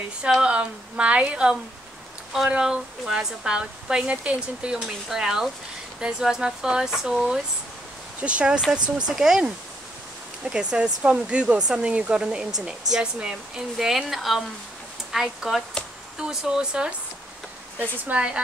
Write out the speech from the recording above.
So my oral was about paying attention to your mental health. This was my first source. Just show us that source again. Okay, so it's from Google, something you got on the internet. Yes, ma'am. And then I got two sources. This is my